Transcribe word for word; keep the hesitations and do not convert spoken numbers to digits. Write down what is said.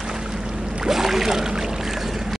(no speech)